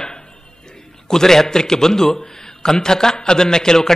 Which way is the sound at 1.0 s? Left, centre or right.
Centre.